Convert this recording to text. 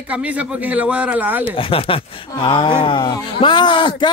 Camisa porque se la voy a dar a la Ale. Ah, más.